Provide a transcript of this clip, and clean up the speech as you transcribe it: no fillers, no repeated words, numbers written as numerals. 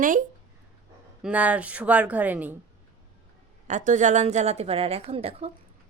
নেই না শোবার ঘরে নেই, এত জ্বালান জ্বালাতে পারে। আর এখন দেখো।